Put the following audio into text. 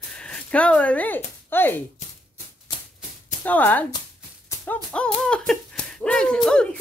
Come on, mate. Oi. Come on. Oh. Rex. Oh.